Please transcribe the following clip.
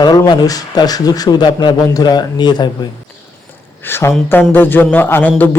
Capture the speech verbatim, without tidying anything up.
সরল মানুষ, তার সুযোগ সুবিধা আপনারা বন্ধুরা নিয়ে থাকবে। সন্তানদের জন্য আনন্দ।